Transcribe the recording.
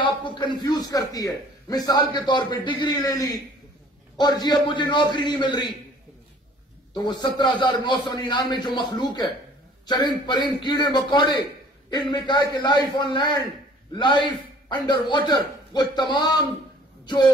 आपको कंफ्यूज करती है। मिसाल के तौर पे डिग्री ले ली और जी अब मुझे नौकरी नहीं मिल रही, तो वो 17,999 जो मखलूक है, चरिंद परिंद कीड़े मकोड़े, इनमें कहा है कि life on land, life under water, वो तमाम जो।